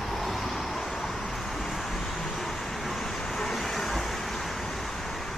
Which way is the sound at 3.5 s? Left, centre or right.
Centre.